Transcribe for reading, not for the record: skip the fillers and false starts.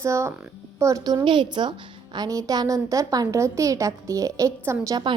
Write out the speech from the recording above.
परतून घ्यायचं आणि त्यानंतर पांढरं तीळ टाकते आहे, 1 चमचा.